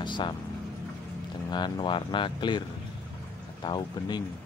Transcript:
Asam dengan warna clear atau bening.